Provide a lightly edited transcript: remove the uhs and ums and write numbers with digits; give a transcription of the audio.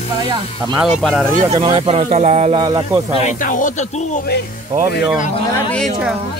Para allá. Amado, para arriba, que no ves para dónde está la cosa. Ahí está otro tubo, ve. Obvio.